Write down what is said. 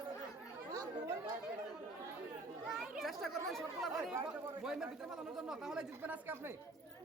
চেষ্টা করবেন সবগুলা পানি বয়মের ভিতরে ফেলানোর জন্য, তাহলে জিতবেন আজকে আপনি।